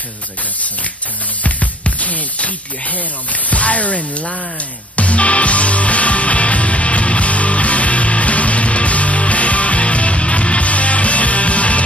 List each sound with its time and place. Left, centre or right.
1.4 s music: left
3.4 s speech: left
4.9 s music: left